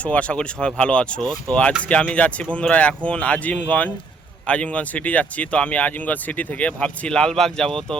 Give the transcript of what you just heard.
আশা করি সবাই ভালো আছো। তো আজকে আমি যাচ্ছি বন্ধুরা এখন আজিমগঞ্জ সিটি যাচ্ছি। তো আমি আজিমগঞ্জ সিটি থেকে ভাবছি লালবাগ যাব। তো